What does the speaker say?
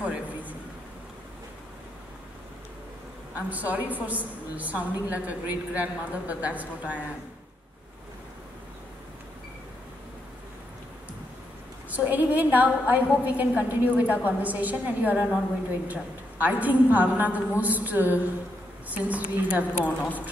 For everything. I'm sorry for sounding like a great grandmother, but that's what I am. So anyway, now I hope we can continue with our conversation and you are not going to interrupt. I think, Bhavna, the most, since we have gone off